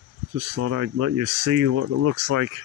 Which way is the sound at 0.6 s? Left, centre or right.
Right.